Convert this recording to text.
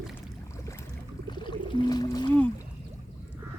อืม